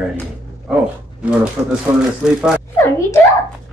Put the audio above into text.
Ready. Oh, you want to put this one in the sleep box? No, you don't.